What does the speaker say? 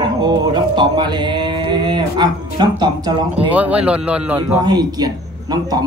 โอ้ น้องต๋อมมาแล้ว อ่ะ น้องต๋อมจะร้องเพลง โอ้ย โอ้ย หล่น หล่น หล่น พ่อให้เกียรติน้องต๋อม